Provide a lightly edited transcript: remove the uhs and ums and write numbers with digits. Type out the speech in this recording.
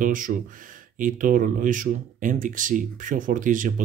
Σου ή το ρολόι σου ένδειξη ποιο φορτίζει από.